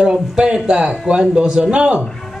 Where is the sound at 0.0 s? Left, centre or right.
Centre.